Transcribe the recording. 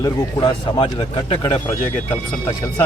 ಎಲ್ಲರಿಗೂ ಕೂಡ ಸಮಾಜದ ಕಟ್ಟ ಕಡೆ ಪ್ರಜೆಗೆ ತಲುಪಿಸಂಥ ಕೆಲಸ.